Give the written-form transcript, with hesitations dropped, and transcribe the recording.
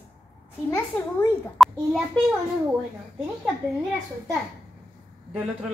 Si me hace budita. El apego no es bueno, tenés que aprender a soltar. Del otro.